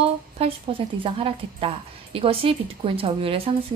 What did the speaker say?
80% 이상 하락했다. 이것이 비트코인 점유율의 상승.